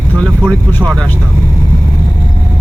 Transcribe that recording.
তাহলে ফরিদপুর শহরে আসতে হবে।